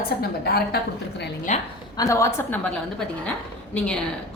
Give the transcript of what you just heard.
WhatsApp number டேரெக்டாக கொடுத்துருக்குறேன் இல்லைங்களா? அந்த வாட்ஸ்அப் நம்பரில் வந்து பார்த்தீங்கன்னா நீங்கள்.